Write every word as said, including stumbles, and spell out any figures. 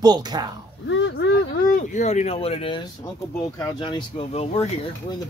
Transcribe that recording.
Bullcow. You already know what it is. Uncle Bullcow, Johnny Scoville. We're here. We're in the